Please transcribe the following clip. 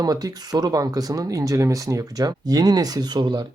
Matematik Soru Bankası'nın incelemesini yapacağım. Yeni nesil sorular.